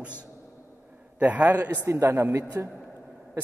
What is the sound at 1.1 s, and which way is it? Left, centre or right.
Speech, right.